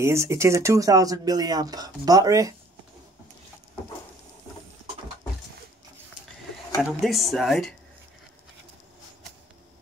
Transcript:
It is a 2000 milliamp battery, and on this side